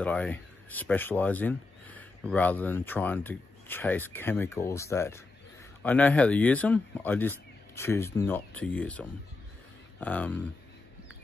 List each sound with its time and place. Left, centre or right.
0.0 s speech: centre